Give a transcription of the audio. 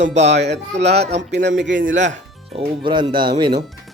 Ng bahay. At ito lahat ang pinamigay nila. Sobrang dami, no?